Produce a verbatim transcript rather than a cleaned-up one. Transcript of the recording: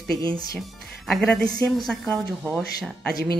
Experiência, agradecemos a Cláudio Rocha, administrador.